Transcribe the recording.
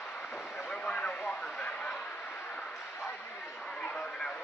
And where one of the walkers at, man?